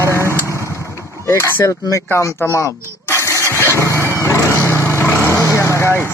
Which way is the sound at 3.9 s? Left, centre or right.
Right.